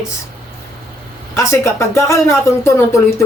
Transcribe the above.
Kasi kapag kakain natin ito ng tuloy-tuloy,